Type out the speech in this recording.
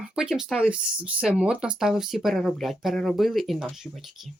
Потім стали все модно, стали всі переробляти. Переробили і наші батьки.